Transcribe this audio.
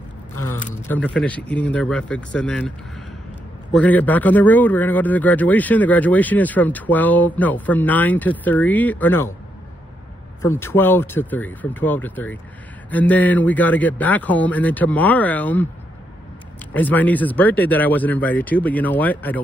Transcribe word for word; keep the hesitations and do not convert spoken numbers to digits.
Um, them to finish eating their breakfast, and then we're gonna get back on the road. We're gonna go to the graduation. The graduation is from twelve, no, from nine to three, or no, from twelve to three, from twelve to three. And then we gotta get back home. And then tomorrow is my niece's birthday that I wasn't invited to, but you know what? I don't.